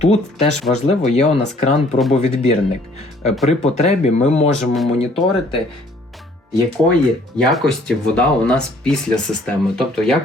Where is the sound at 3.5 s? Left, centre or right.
Left.